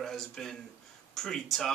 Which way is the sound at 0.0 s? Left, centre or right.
Centre.